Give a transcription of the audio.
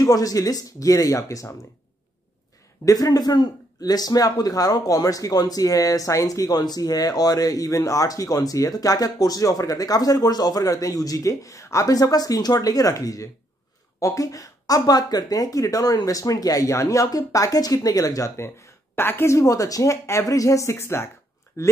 Courses की list ये रही आपके सामने। Different different list में आपको दिखा रहा हूँ, कॉमर्स की कौन सी है, साइंस की कौन सी है और इवन आर्ट्स की कौन सी है। तो क्या क्या कोर्सेज ऑफर करते हैं, काफी सारे कोर्सेज ऑफर करते हैं यूजी के। आप इन सबका स्क्रीनशॉट लेके रख लीजिए। ओके, अब बात करते हैं कि return on investment क्या है, यानी आपके पैकेज कितने के लग जाते हैं। पैकेज भी बहुत अच्छे हैं, एवरेज है 6 लाख।